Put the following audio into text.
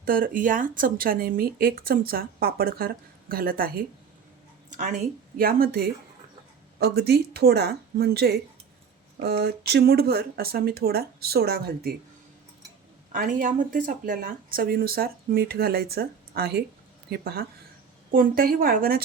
तर या चमच्याने मी 1 चमचा पापडखार घालत आहे आणि यामध्ये अगदी थोडा म्हणजे चिमूटभर असा मी थोडा सोडा घालते आणि यामध्येच आपल्याला चवीनुसार मीठ घालायचं आहे. हे पहा, कोणत्याही वाळवणाच्या.